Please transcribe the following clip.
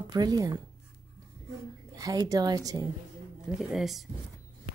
Brilliant. Hey, dieting. Look at this.